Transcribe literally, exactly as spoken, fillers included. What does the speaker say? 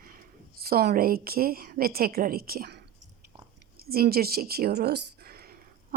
Sonra iki ve tekrar iki. Zincir çekiyoruz.